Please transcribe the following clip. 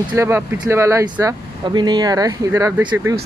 पिछले वाला हिस्सा अभी नहीं आ रहा है। इधर आप देख सकते हो।